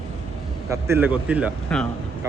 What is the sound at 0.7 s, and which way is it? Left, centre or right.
Speech, centre.